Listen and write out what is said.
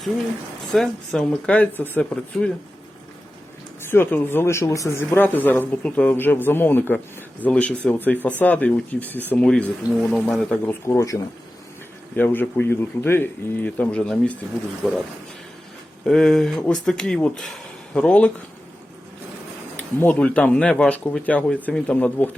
Працює, все вмикається, все працює. Все, тут залишилося зібрати зараз, бо тут вже в замовника залишився оцей фасад і оті всі саморізи, тому воно в мене так розкорочено. Я вже поїду туди і там вже на місці буду збирати. Ось такий от ролик. Модуль там не важко витягується, він там на двох.